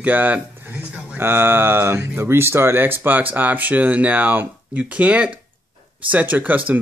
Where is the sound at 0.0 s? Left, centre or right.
Right.